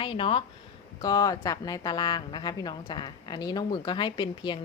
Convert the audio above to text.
เนาะ ก็จับในตารางนะคะ พี่น้องจ๋าอันนี้น้องบึงก็ให้เป็นเพียง